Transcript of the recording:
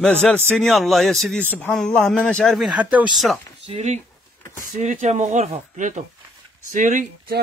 مازال ال signal. الله يا سيدي سبحان الله، ما ناش عارفين حتى واش صرا. Série تاع غرفة plutôt série تاع.